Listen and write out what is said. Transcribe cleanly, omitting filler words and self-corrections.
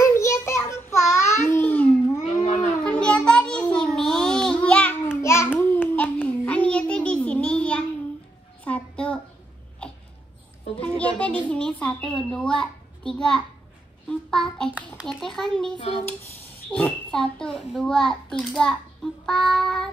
Dia teh 4. Yang mana? Kan dia teh di sini, ya, ya. Kan dia teh di sini ya. 1. Kan dia teh di sini 1, 2, 3, 4. Dia teh kan di sini. 1, 2, 3, 4.